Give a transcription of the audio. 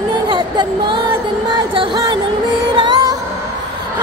했던 모든 말 저 하늘 위로.